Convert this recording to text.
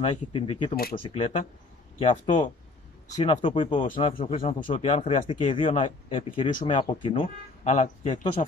Να έχει την δική του μοτοσυκλέτα και αυτό, συν αυτό που είπε ο συνάδελφος ο Χρύσανθος, ότι αν χρειαστεί και οι δύο να επιχειρήσουμε από κοινού, αλλά και εκτός.